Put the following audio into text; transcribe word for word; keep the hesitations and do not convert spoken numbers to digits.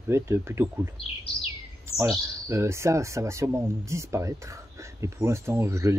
Peut être plutôt cool. Voilà, euh, ça, ça va sûrement disparaître, mais pour l'instant, je le